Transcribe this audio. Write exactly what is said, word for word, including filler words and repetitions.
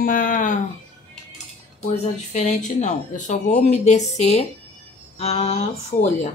Coisa diferente, não. Eu só vou umedecer a folha.